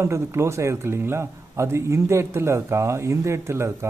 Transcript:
Close ஆகிருக்கு இல்லைங்களா, அது இந்த இடத்துல இருக்கா, இந்த இடத்துல இருக்கா?